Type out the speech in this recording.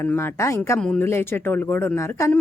అనమాట. ఇంకా ముందు లేచేటోళ్ళు కూడా ఉన్నారు, కానీ.